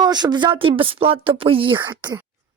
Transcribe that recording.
Щоб взяти і безплатно поїхати.